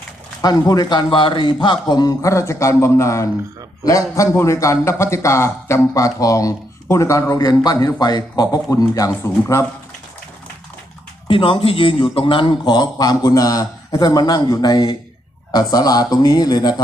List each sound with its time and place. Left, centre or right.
0.4 s a man's voice: left
7.4 s a man's voice: left
11.3 s a man's voice: left